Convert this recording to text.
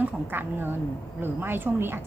ของการเงิน หรือไม่ช่วงนี้อาจ